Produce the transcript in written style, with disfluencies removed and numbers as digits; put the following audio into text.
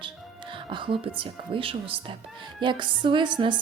А хлопець як вийшов у степ, як свисне.